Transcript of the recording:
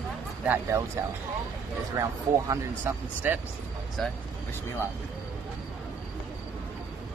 That bell tower. There's around 400 and something steps, so wish me luck.